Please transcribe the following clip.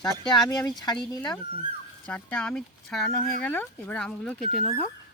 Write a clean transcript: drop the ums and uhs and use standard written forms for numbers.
চারটে আমি ছাড়িয়ে নিলাম। চারটে আমি ছাড়ানো হয়ে গেল। এবার আমগুলো কেটে নেবো।